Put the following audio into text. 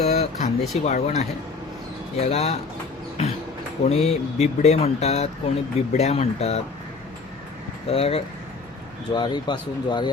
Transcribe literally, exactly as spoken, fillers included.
खानदेशी वाळवण आहे. याला कोणी बिबडे म्हणतात, कोणी बिबड्या म्हणतात. तर ज्वारीपासून ज्वारी.